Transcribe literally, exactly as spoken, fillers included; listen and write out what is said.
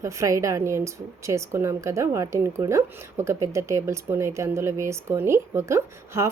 Fried onions చేసుకున్నాం కదా, వాటిని కూడా ఒక పెద్ద టేబుల్ స్పూన్ అయితే అందులో వేసుకొని ఒక హాఫ్.